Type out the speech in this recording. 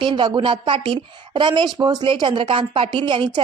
Raghunath Patil, Ramesh Bhosale, Chandrakant Patil यांनी.